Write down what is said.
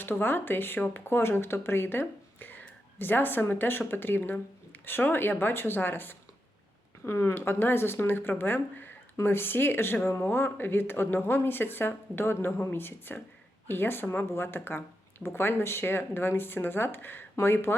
Налаштувати, щоб кожен, хто прийде, взяв саме те, що потрібно. Що я бачу зараз? Одна із основних проблем: ми всі живемо від одного місяця до одного місяця. І я сама була така. Буквально ще 2 місяці назад мої плани.